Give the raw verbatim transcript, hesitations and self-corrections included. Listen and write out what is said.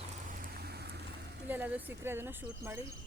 ಇಲ್ಲೆಲ್ಲಾದರೂ ಸಿಕ್ಕರೆ ಅದನ್ನು ಶೂಟ್ ಮಾಡಿ.